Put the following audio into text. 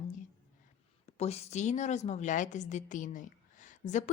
Постійно розмовляйте з дитиною.